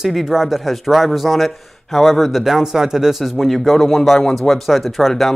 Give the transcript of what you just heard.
CD drive that has drivers on it. However, the downside to this is when you go to 1byOne's website to try to download